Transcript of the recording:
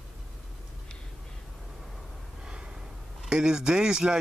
It is days like